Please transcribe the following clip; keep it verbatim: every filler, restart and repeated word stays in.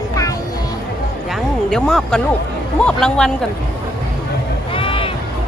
ยัง เดี๋ยวมอบก่อนลูก มอบรางวัลก่อน